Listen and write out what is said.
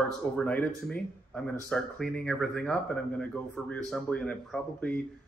Parts overnighted to me. I'm going to start cleaning everything up and I'm going to go for reassembly, and I probably